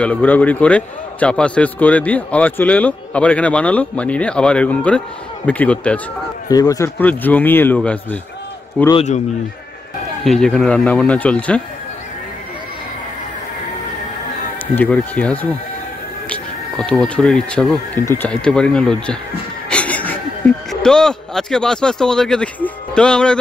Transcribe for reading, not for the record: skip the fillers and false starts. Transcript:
গেল, ঘোরাঘুরি করে চাপা শেষ করে দিয়ে আবার চলে এলো, আবার এখানে বানালো, বানিয়ে নিয়ে আবার এরকম করে বিক্রি করতে আছে। এই বছর পুরো জমিয়ে লোক আসবে, পুরো জমিয়ে। এই যেখানে রান্না বান্না চলছে, যে করে খেয়ে আসবো, কত বছরের ইচ্ছা গো, কিন্তু চাইতে পারি না, লজ্জা। তো আজকে বাস ফাস তোমাদেরকে দেখি। তো আমরা।